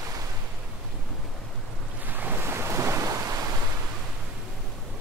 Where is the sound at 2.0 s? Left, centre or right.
Right.